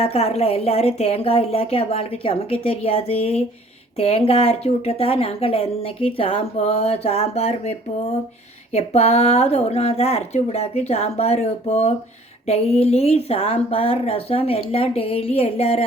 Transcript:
காரில் எல்லோரும் தேங்காய் இல்லாக்கி அவளுக்கு சமைக்க தெரியாது. தேங்காய் அரைச்சி விட்டுதான் நாங்கள் என்னைக்கு சாம்பார் வைப்போம். எப்பாவது ஒரு நாள் தான் அரைச்சி விடாக்கி சாம்பார் வைப்போம். டெய்லி சாம்பார் ரசம் எல்லாம் டெய்லி எல்லோரும்.